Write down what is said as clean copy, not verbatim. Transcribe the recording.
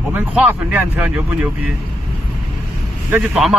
我们跨省练车牛不牛逼？那就转嘛。